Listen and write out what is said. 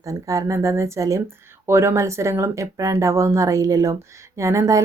കാരണം എന്താണെന്ന് വെച്ചാൽ ഓരോ മത്സരങ്ങളും എപ്പോഴാണ് ഉണ്ടാവുക അറിയില്ലല്ലോ. ഞാൻ എന്തായാലും.